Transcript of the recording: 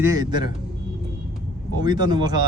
دے ایدھر، اوہ وی تہانوں وکھا۔